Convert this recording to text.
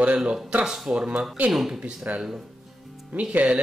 Lo trasforma in un pipistrello. Michele.